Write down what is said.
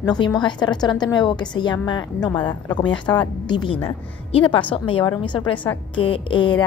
Nos fuimos a este restaurante nuevo que se llama Nómada. La comida estaba divina. Y de paso me llevaron mi sorpresa, que era